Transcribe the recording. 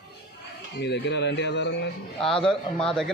మీ దగ్గర ఎలాంటి ఆధారాలు? మా దగ్గర.